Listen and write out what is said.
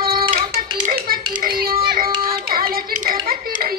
పత్తి పత్తి ఉయ్యాలో, తాళ చింతల పత్తి.